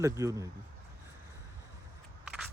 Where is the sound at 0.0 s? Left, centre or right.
Centre.